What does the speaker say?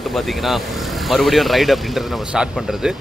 பார்த்தீங்கன்னா மறுபடியும் ரைடு அப்படின்றத நம்ம ஸ்டார்ட் பண்ணுறது.